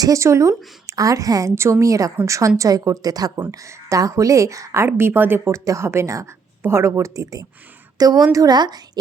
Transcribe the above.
চলুন, আর হ্যাঁ, জমিয়ে রাখুন, সঞ্চয় করতে থাকুন, তাহলে আর বিপদে পড়তে হবে না পরবর্তীতে। তো বন্ধুরা।